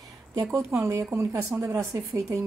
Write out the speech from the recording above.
De acordo com a lei, a comunicação deverá ser feita em